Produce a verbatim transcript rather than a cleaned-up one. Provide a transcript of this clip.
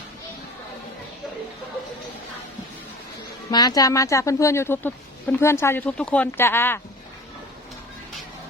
มาจ้ามาจ้าเพื่อนเพื่อนยูทูบเพื่อนเพื่อนๆชาว YouTube ทุกคนจ้า。